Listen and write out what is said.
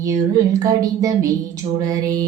இருள் கடிந்த மெய்ச்சுடரே.